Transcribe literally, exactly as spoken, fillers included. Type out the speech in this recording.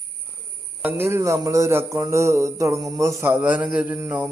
ബാങ്കിൽ നമ്മളൊരു അക്കൗണ്ട് തുടങ്ങുമ്പോൾ സാധാരണഗതിയിൽ.